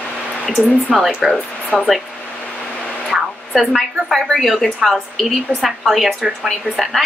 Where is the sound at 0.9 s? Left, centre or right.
Centre.